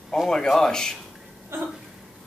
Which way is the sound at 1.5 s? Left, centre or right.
Right.